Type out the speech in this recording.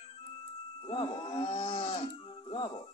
Bravo. Bravo.